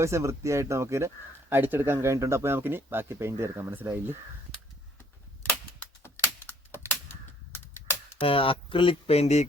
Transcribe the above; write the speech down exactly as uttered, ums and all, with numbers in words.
അത്യാവശ്യം വൃത്തിയായിട്ട് നമുക്കിത് അടിച്ചെടുക്കാൻ കഴിഞ്ഞിട്ടുണ്ട്. അപ്പോൾ നമുക്കിനി ബാക്കി പെയിന്റ് തീർക്കാം, മനസ്സിലായില്ലേ? Acrylic paint.